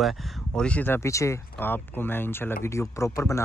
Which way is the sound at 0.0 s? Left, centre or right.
Centre.